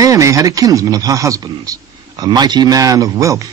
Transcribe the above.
Naomi had a kinsman of her husband's, a mighty man of wealth.